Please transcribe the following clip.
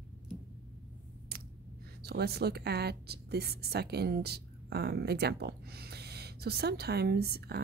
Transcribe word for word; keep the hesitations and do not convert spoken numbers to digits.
So let's look at this second um, example. So sometimes uh,